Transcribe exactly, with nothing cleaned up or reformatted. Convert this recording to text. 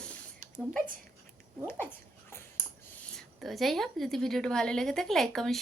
ঘুম পাচ্ছে, ঘুম পাচ্ছে। তো যাই হোক, যদি ভিডিওটা ভালো লেগে থাকে লাইক, কমেন্ট।